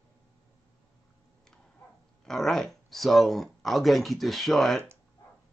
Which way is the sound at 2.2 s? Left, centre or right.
Centre.